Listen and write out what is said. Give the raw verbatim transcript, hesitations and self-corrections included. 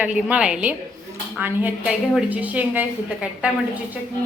लागली मळायले. आणि ह्यात काय घेवडीची शेंग आहे, इथं काय टोमॅटोची चटणी.